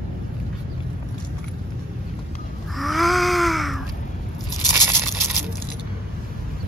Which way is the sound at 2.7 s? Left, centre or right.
Centre.